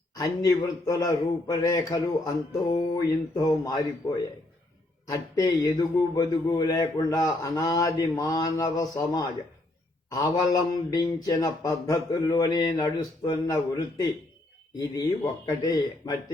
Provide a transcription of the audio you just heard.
అన్ని వృత్తుల రూపురేఖలు అంతో ఇంతో మారిపోయాయి. అట్టే ఎదుగు బొదుగు లేకుండా అనాది మానవ సమాజం అవలంబించిన పద్ధతుల్లోనే నడుస్తున్న వృత్తి ఇది ఒక్కటే, మట్టి.